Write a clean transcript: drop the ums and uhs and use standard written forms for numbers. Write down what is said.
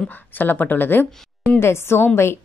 சொல்லப்பட்டுள்ளது. இந்த சோம்பை